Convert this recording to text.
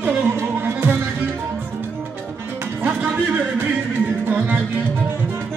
Ọmọ Bọ́lájí. Ọkọ bíbẹ̀ mi Bọ́lájí.